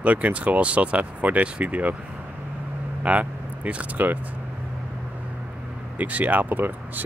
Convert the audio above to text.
Leuk intro was dat voor deze video. Maar niet getreurd. Ik zie Apeldoorn.